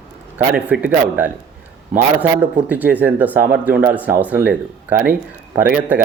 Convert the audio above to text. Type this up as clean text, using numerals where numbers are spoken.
కానీ ఫిట్గా ఉండాలి. మారథాన్లు పూర్తి చేసేంత సామర్థ్యం ఉండాల్సిన అవసరం లేదు, కానీ పరిగెత్తగలగాలి.